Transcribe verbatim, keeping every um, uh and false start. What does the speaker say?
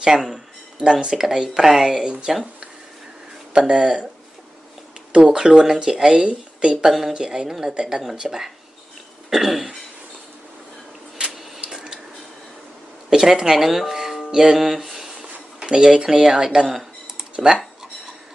ចាំដឹងសេចក្តីប្រែអីចឹង ប៉ុន្តែតួខ្លួននឹងជាអី ទីពឹងនឹងជាអីហ្នឹង នៅតែដឹងមិនច្បាស់។ ដូច្នេះថ្ងៃហ្នឹងយើងនិយាយគ្នាឲ្យដឹងច្បាស់។